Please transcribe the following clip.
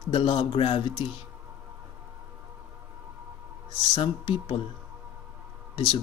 The law of gravity. Some people disobey.